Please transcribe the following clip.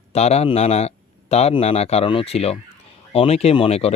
তার নানা কারণও ছিল। অনেকে মনে করে।